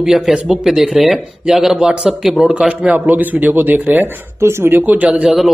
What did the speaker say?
या फेसबुक पे देख रहे हैं, या अगर व्हाट्सएप के ब्रॉडकास्ट में आप लोग इस वीडियो को देख रहे हैं, तो इस वीडियो को ज्यादा से ज्यादा।